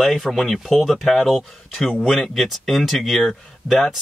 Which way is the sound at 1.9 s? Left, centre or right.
Centre.